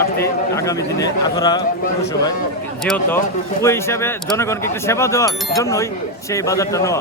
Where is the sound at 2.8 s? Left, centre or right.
Centre.